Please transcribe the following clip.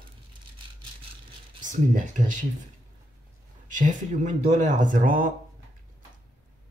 بسم الله الكاشف. شايف اليومين دول يا عذراء؟